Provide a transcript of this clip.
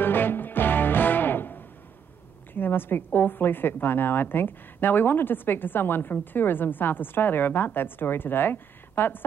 Gee, they must be awfully fit by now, I think. Now, we wanted to speak to someone from Tourism South Australia about that story today, but